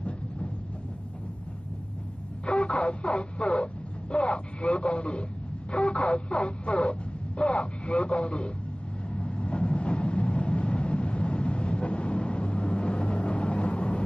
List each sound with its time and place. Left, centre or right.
2.4 s speech: left
9.1 s vehicle: left